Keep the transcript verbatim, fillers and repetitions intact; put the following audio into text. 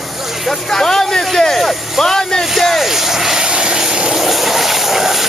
Pametei! Pametei!